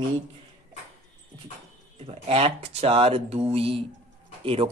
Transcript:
142 এরকম।